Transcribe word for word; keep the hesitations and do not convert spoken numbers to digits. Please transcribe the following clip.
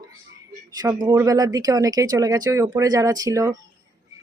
সব ভোরবেলার দিকে অনেকেই চলে গেছে, ওই ওপরে যারা ছিল।